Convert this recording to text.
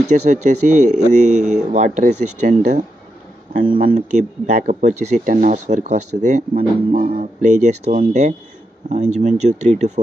Features వచ్చేసి ఇది water resistant and మనకి బ్యాకప్ వచ్చేసి 10 అవర్స్ వరకు వస్తుంది. మనం ప్లే చేస్తూ ఉంటే ఇంచుమించు 3 to 4.